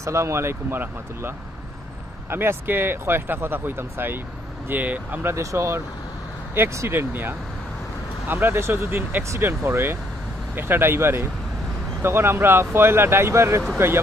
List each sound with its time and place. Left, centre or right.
0.0 s speech: right
2.3 s speech: right
5.3 s speech: right
6.5 s speech: right